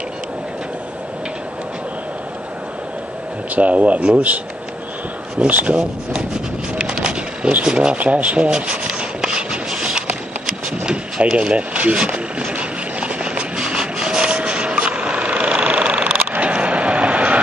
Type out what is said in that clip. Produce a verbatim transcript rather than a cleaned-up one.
That's uh, what, Moose? Moose go? Moose scooping off trash cans? How you doing, man?